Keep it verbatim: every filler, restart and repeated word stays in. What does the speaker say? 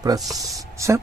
Press seven.